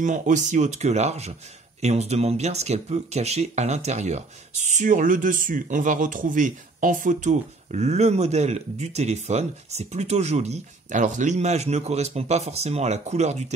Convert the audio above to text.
Aussi haute que large, et on se demande bien ce qu'elle peut cacher à l'intérieur. Sur le dessus, on va retrouver en photo le modèle du téléphone. C'est plutôt joli. Alors l'image ne correspond pas forcément à la couleur du téléphone.